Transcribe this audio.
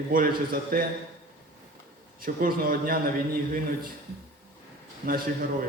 Боляче за те, що кожного дня на війні гинуть наші герої.